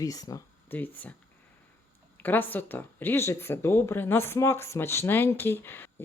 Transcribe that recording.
Звісно, дивіться. Красота. Ріжеться добре, на смак смачненький.